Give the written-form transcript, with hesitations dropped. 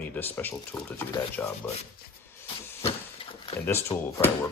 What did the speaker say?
Need this special tool to do that job, and this tool will probably work.